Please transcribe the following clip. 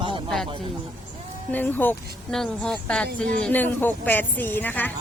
684 16 1684 1684นะคะ